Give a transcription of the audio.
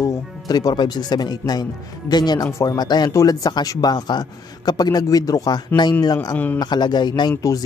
3, 4, 5, 6, 7, 8, 9. Ganyan ang format. Ayan, tulad sa Cashbaka, kapag nag-withdraw ka, 9 lang ang nakalagay, 920.